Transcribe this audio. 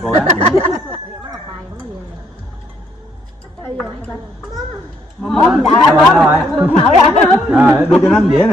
Đưa cho nó dĩa.